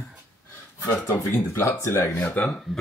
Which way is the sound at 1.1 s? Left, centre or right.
Left.